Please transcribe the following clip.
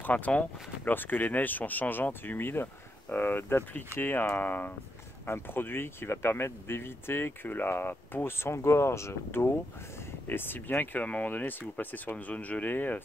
Printemps, lorsque les neiges sont changeantes et humides, d'appliquer un produit qui va permettre d'éviter que la peau s'engorge d'eau, et si bien qu'à un moment donné, si vous passez sur une zone gelée,